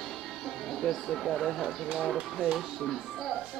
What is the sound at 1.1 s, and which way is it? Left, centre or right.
Speech, centre.